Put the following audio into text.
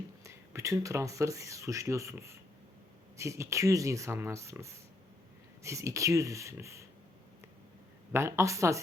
Bütün transları siz suçluyorsunuz. Siz 200 insanlarsınız. Siz ikiyüzlüsünüz. Ben asla